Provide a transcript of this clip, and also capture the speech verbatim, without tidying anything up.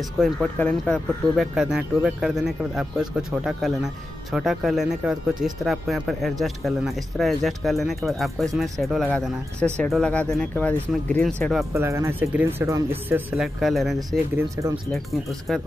इसको इंपोर्ट कर लेने के बाद आपको टू बैक कर देना है। टू बैक कर देने के बाद आपको इसको छोटा कर लेना है। छोटा कर लेने के बाद कुछ इस तरह आपको यहाँ पर एडजस्ट कर लेना है। इस तरह एडजस्ट कर लेने के बाद आपको इसमें शेडो लगा देना है। इसे शेडो लगा देने के बाद इसमें ग्रीन शेडो आपको लगाना है। इसे ग्रीन शेडो हम इससे सेलेक्ट कर ले रहे हैं। जैसे ये ग्रीन शेडो हम सेलेक्ट किए, उसके बाद।